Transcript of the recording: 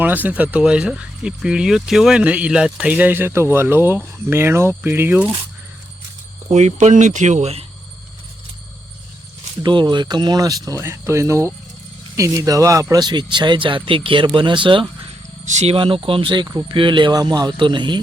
માણસને થતો હોય છે. એ પીળિયો થયો હોય ને ઈલાજ થઈ જાય છે. તો વલો, મેણો, પીળિયો કોઈ પણ નહીં થયો હોય, ઢોર હોય કે માણસનો હોય, તો એની દવા આપણે સ્વેચ્છાએ જાતે ઘેર બને છે. સેવાનું કામ છે, એક રૂપિયો લેવામાં આવતો નહીં.